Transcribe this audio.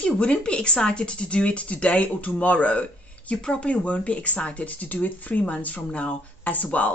If you wouldn't be excited to do it today or tomorrow, you probably won't be excited to do it 3 months from now as well.